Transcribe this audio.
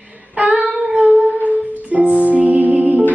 I'm off to sea.